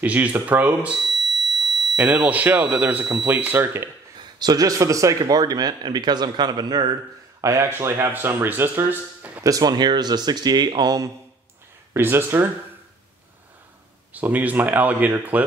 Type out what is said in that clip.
is use the probes, and it'll show that there's a complete circuit. So just for the sake of argument, and because I'm kind of a nerd, I actually have some resistors. This one here is a 68 ohm resistor. So let me use my alligator clip.